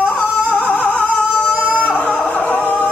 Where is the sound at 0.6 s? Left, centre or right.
Left.